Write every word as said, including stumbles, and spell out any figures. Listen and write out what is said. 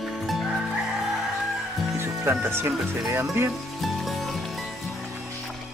Que sus plantas siempre se vean bien.